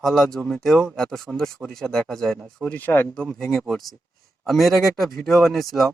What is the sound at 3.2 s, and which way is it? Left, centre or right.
Speech, centre.